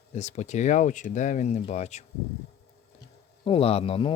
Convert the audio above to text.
Десь потеряв чи де він, не бачив. Ну ладно, ну.